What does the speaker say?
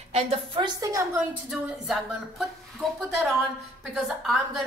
And the first thing I'm going to do is I'm going to put that on because I'm going